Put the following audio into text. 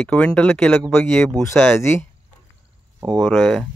Quintal के लगभग ये भूसा है जी। और।